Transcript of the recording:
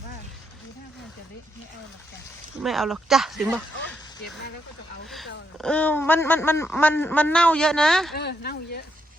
ว่าดูท่าทางจะเละไม่เอาหรอกจ้ะ ไม่เอาหรอกจ้ะถึงบอก เก็บมาแล้วก็ต้องเอาที่เรา เออมันเน่าเยอะนะ เออเน่าเยอะ